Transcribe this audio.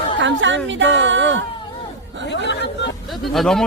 감사합니다. 아, 너무.